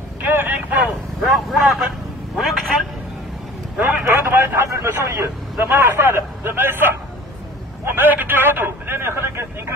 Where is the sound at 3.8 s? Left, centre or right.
Right.